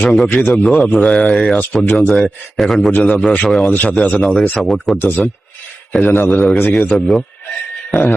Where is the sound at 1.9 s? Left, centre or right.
Left.